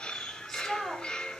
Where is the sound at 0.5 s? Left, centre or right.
Centre.